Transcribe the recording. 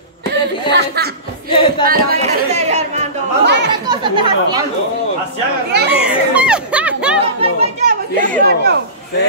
Armando. Vaya cosa estás haciendo. Así agarrado. 4, 5, 6.